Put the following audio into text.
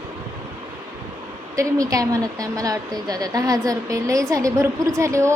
तरी मी काय म्हणत नाही. मला वाटतं दादा 10,000 रुपये लय झाले, भरपूर झाले हो.